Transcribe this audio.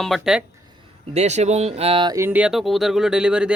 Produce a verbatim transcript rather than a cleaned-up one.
Number tag. দেশ এবং ইন্ডিয়াতেও কবুতরগুলো ডেলিভারি।